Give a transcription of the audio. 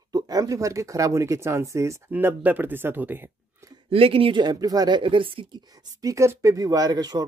तो एम्पलीफायर के खराब होने के चांसेस 90% होते हैं। लेकिन ये जो एम्पलीफायर है, अगर इसकी स्पीकर पे भी वायर अगर शॉर्ट